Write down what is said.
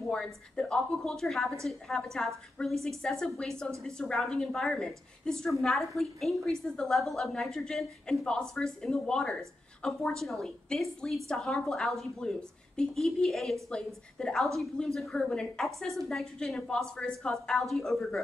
Warns that aquaculture habitats release excessive waste onto the surrounding environment. This dramatically increases the level of nitrogen and phosphorus in the waters. Unfortunately, this leads to harmful algae blooms. The EPA explains that algae blooms occur when an excess of nitrogen and phosphorus cause algae overgrowth.